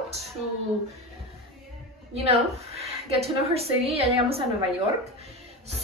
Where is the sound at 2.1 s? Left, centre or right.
Centre.